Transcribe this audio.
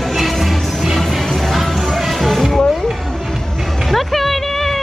Look who it